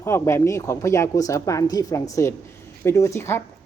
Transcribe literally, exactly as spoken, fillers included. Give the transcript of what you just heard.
พอกแบบนี้ของพญาโกษาปานที่ฝรั่งเศส ไปดูสิครับ